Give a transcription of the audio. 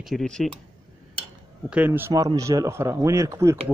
Sécurité، وكاين مسمار من الجهة الأخرى. وين يركبوا؟ يركبوا.